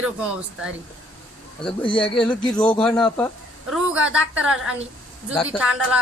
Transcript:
এরকম অবস্থা আর কি। আচ্ছা, এগুলো কি রোগ হয় না আপা? রোগ হয়, ডাক্তার আনি যদি ঠান্ডা।